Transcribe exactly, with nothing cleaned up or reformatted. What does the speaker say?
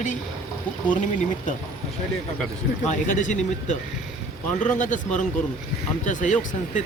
पौर्णिमेनिमित्त, हा एकादशी निमित्त पांडुरंगाचं स्मरण करून आमच्या सहयोग संस्थेत.